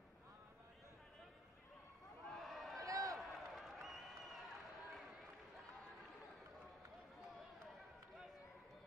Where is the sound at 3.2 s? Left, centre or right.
Centre.